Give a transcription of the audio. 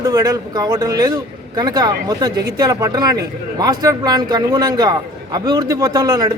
వెడల్పు కావడం లేదు. కనుక మొత్తం జగిత్యాల పట్టణాన్ని మాస్టర్ ప్లాన్కు అనుగుణంగా అభివృద్ధి పథంలో.